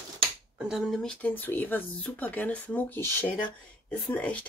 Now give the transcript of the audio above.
Und dann nehme ich den Zoeva super gerne Smoky Shader. Ist ein echter.